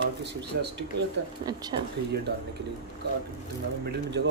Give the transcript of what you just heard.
Car की seat से sticker रहता है। अच्छा। फिर ये डालने के लिए कार के दरमियान में मिडिल में जगह।